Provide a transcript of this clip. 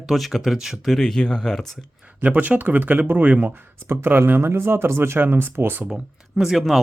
5.34 ГГц. Для початку відкалібруємо спектральний аналізатор звичайним способом. Ми з'єднали